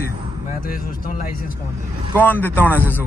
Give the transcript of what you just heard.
मैं तो ये सोचता हूँ लाइसेंस कौन देता है। कौन देता होना इसे?